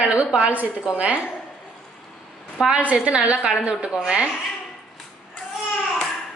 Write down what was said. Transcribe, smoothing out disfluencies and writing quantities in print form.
அளவு பால் சேர்த்துக்கோங்க. பால் சேர்த்து நல்லா கலந்து விட்டுக்கோங்க.